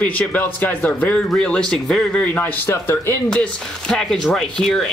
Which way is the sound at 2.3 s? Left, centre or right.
Left.